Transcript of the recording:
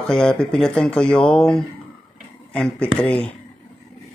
Kaya pipindutin ko yung MP3.